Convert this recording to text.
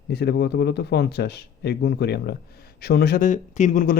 নিচে দেবো কত বলো তো? 50। এই গুণ করি আমরা, শূন্যর সাথে 3 গুণ করলে।